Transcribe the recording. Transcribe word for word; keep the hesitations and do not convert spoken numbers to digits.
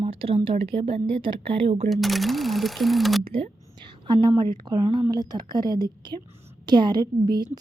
ಮಾಡ್ತಿರೋಂಥ ಅಡುಗೆ ಬಂದು ತರಕಾರಿ ಒಗ್ಗರಣೆ. ಅದಕ್ಕೆ ನಾವು ಮೊದಲೇ ಅನ್ನ ಮಾಡಿಟ್ಕೊಳ್ಳೋಣ. ಆಮೇಲೆ ತರಕಾರಿ, ಅದಕ್ಕೆ ಕ್ಯಾರೆಟ್, ಬೀನ್ಸ್.